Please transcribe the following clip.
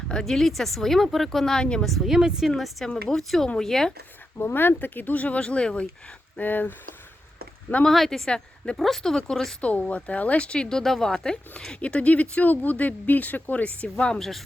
Діліться своїми переконаннями, своїми цінностями, бо в цьому є момент такий дуже важливий. Намагайтеся не просто використовувати, але ще й додавати. І тоді від цього буде більше користі вам же ж.